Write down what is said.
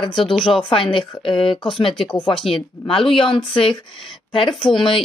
Bardzo dużo fajnych kosmetyków właśnie malujących, perfumy.